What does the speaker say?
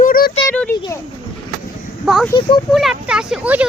শুরুতে ওদিকে বসি পুকুর একটা আছে, ওই যে।